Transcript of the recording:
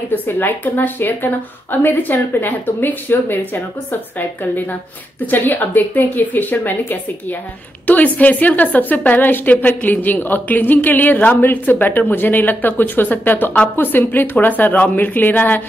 तो उसे लाइक करना, शेयर करना और मेरे चैनल पे नया है तो मेक श्योर मेरे चैनल को सब्सक्राइब कर लेना। तो चलिए अब देखते हैं कि ये फेशियल मैंने कैसे किया है। तो इस फेशियल का सबसे पहला स्टेप है क्लींजिंग, और क्लींजिंग के लिए रॉ मिल्क से बेटर मुझे नहीं लगता कुछ हो सकता है। तो आपको सिंपली थोड़ा सा रॉ मिल्क लेना है।